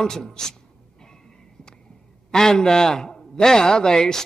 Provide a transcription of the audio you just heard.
Mountains. And there they